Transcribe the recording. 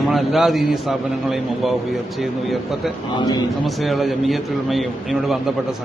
നമ്മളെല്ലാ ദീനീ സ്ഥാപനങ്ങളെയും അള്ളാഹു ഉയർച്ചയെന്ന് ഉയർത്തട്ടെ. സമസ്തയുടെ ജംഇയ്യത്തുൽ ഉലമയും അതിനോട് ബന്ധപ്പെട്ട.